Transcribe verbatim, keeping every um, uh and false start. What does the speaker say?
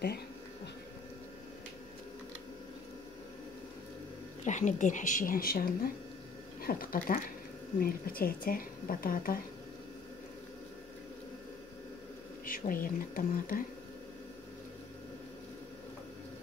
راح نبدي نحشيها إن شاء الله. نحط قطع من البتيتة، بطاطا، شوية من الطماطم.